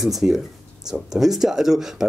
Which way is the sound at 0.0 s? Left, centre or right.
Centre.